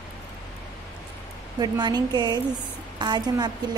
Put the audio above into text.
Good morning kids, आज हम आपकी।